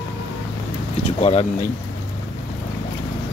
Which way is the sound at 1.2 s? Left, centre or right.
Left.